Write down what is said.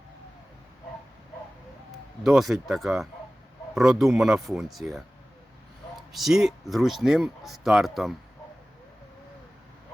Досить така продумана функція. Всі з ручним стартом.